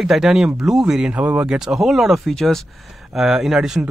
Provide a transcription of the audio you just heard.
Titanium Blue variant, however, gets a whole lot of features in addition.